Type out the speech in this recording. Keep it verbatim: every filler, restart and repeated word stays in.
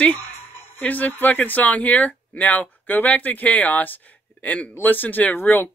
See? Here's the fucking song here. Now, go back to Chaos and listen to real.